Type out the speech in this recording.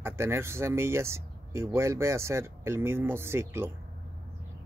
a tener sus semillas y vuelve a hacer el mismo ciclo.